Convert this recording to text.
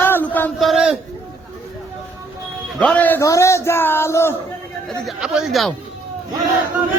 রূপান্তরে ঘরে ঘরে জালো। এদিকে আপু, এদিকে যাও।